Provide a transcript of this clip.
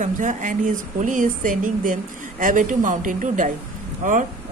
समझा। And his holy is sending them away to mountain to die. और।